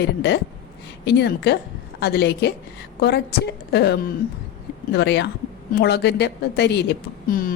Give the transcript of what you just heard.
ഉണ്ട്. ഇനി നമുക്ക് അതിലേക്ക് കുറച്ച് എന്താ പറയുക, മുളകിന്റെ തരിയില്ലേ,